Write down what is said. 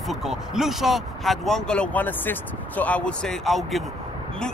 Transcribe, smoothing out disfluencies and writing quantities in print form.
Goal. Luke Shaw had 1 goal and 1 assist, so I would say I'll give Luke